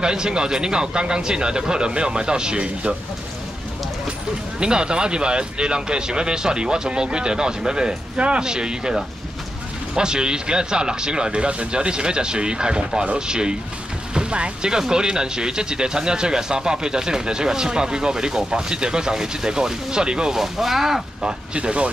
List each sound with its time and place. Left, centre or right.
0.0 s speech: right
4.6 s speech: right
14.6 s speech: right
20.3 s speech: centre
21.5 s speech: right